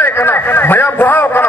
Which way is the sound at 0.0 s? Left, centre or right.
Left.